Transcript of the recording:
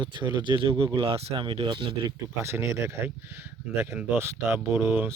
হচ্ছে হলো যে যৌগগুলো আছে, আমি আপনাদের একটু কাছে নিয়ে দেখাই। দেখেন দস্তা, বোরন,